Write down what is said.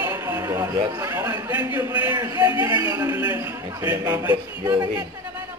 Congrats. Okay, thank you players. Thank you rin, Yan sila main boss Joey.